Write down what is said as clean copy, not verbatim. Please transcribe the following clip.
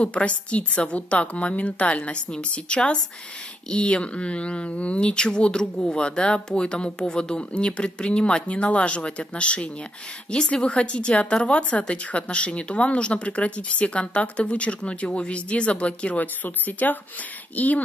Проститься вот так моментально с ним сейчас и ничего другого, да, по этому поводу не предпринимать, не налаживать отношения. Если вы хотите оторваться от этих отношений, то вам нужно прекратить все контакты, вычеркнуть его везде, заблокировать в соцсетях и